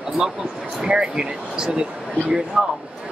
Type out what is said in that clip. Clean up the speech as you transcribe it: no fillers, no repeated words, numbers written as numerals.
A local parent unit so that when you're at home,